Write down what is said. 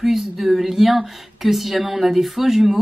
Plus de liens que si jamais on a des faux jumeaux.